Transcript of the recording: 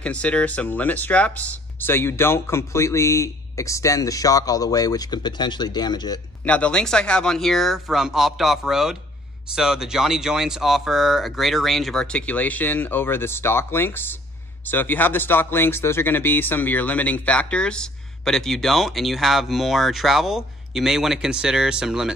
Consider some limit straps so you don't completely extend the shock all the way, which can potentially damage it. Now the links I have on here from OptOffroad, so the Johnny joints offer a greater range of articulation over the stock links. So if you have the stock links, those are gonna be some of your limiting factors. But if you don't and you have more travel, you may wanna consider some limit.